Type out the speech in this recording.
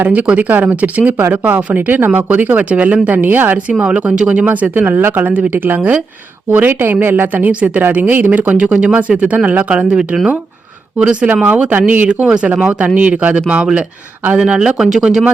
கரைஞ்சி கொதிக்க ஆரம்பிச்சிருச்சுங்க. இப்போ அடுப்பை ஆஃப் பண்ணிவிட்டு நம்ம கொதிக்க வச்ச வெல்லம் தண்ணியை அரிசி மாவில் கொஞ்சம் கொஞ்சமாக சேர்த்து நல்லா கலந்து விட்டுக்கலாங்க. ஒரே டைமில் எல்லா தண்ணியும் சேர்த்துறாதீங்க. இதுமாரி கொஞ்சம் கொஞ்சமாக சேர்த்து தான் நல்லா கலந்து விட்டுறணும். ஒரு சில மாவு தண்ணி இழுக்கும், ஒரு சில மாவு தண்ணி இழுக்காது மாவில். அதனால கொஞ்சம் கொஞ்சமாக.